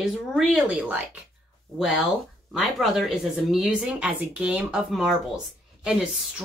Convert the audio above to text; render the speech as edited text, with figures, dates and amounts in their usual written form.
Is really like? Well, my brother is as amusing as a game of marbles and as